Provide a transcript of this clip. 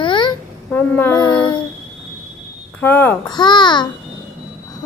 मम्मा। ख। ख।